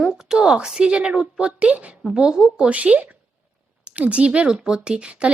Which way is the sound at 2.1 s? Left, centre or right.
Centre.